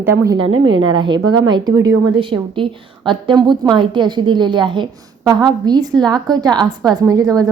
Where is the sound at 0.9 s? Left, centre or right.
Right.